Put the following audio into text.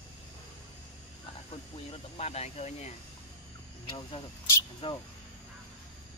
បាត់កូនពួយរត់ទៅបាត់ហើយឃើញទេ។ សូសូសូ។